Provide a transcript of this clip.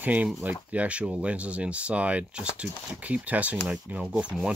Came like the actual lenses inside, just to keep testing, like, you know, go from one